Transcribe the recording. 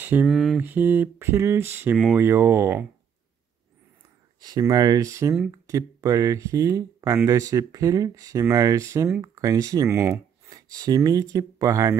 심희필시무요. 심할심 기쁠희 반드시 필 심할심 근시무. 심히 기뻐하며.